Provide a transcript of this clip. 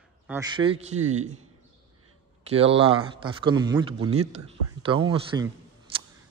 Achei que ela tá ficando muito bonita. Então, assim,